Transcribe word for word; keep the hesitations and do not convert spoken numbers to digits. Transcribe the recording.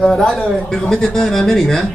ออได้เลย เป็น commentator นะแม่หนิงนะ